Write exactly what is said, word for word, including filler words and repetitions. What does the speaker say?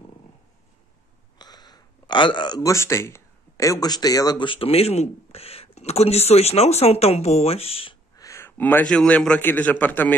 Ah, gostei. Eu gostei, ela gostou. Mesmo condições não são tão boas, mas eu lembro aqueles apartamentos.